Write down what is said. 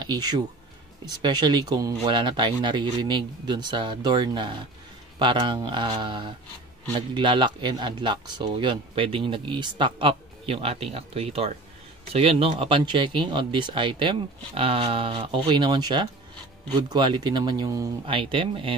Issue. Especially kung wala na tayong naririnig dun sa door na parang nagla-lock and unlock. So yun, pwedeng nag-i-stack up yung ating actuator. So yun, no, upon checking on this item, okay naman siya. Good quality naman yung item. And